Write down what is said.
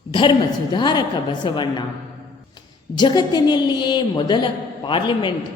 ಧರ್ಮ ಸುಧಾರಕ ಬಸವಣ್ಣ. ಜಗತ್ತಿನಲ್ಲಿಯೇ ಮೊದಲ ಪಾರ್ಲಿಮೆಂಟ್.